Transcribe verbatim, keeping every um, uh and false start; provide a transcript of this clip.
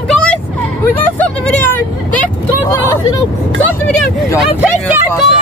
Guys, we gotta stop the video. They're going to the hospital. Stop the video. And peace out, guys.